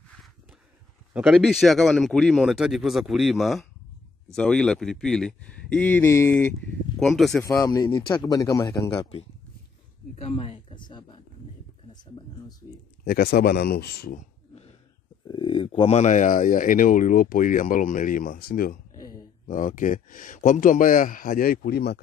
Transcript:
Nakaribisha kama ni mkulima unahitaji kuweza kulima zao hili la pilipili. Hii ni kwa mtu asiyefahamu ni takriban kama heka ngapi? Ni kama eka 7 na eka 7.5 hivi. Eka 7.5. Kwa maana ya eneo ulilopo ili ambalo mmelima, si ndio? Eh. Okay. Kwa mtu ambaye hajawahi kulima.